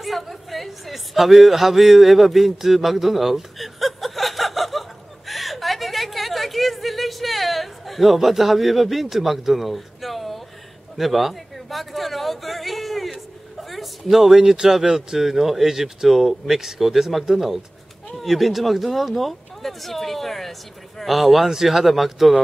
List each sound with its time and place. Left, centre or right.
0.0 s a sound: centre
14.7 s speech: centre
18.2 s speech: centre
21.5 s speech: centre
21.7 s speech: centre